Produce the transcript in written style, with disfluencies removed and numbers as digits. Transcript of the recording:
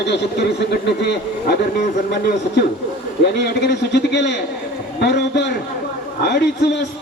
शेतकरी संघटनेचे आदरणीय सन्माननीय सचिव यांनी या ठिकाणी सूचित केले, बरोबर 2:30 वाजता.